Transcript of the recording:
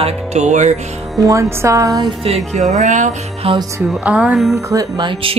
Back door. Once I figure out how to unclip my